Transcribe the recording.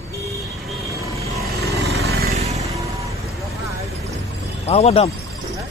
Bhagwat Dham.